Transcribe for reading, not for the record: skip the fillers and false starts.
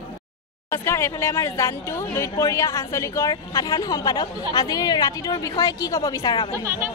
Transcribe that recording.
নমস্কাৰ, এইফালে আমাৰ জানটো লুইতপৰীয়া আঞ্চলিকৰ সাধাৰণ সম্পাদক। আজিৰ ৰাতিটোৰ বিষয়ে কি ক'ব বিচাৰা মানে?